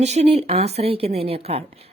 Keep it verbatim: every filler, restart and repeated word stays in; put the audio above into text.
മനുഷ്യനിൽ ആശ്രയിക്കുന്നതിനേക്കാൾ.